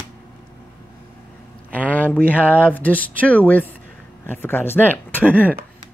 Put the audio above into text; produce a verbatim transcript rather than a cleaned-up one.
And we have disc two with, I forgot his name.